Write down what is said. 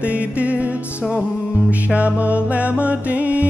They did some shamalama ding.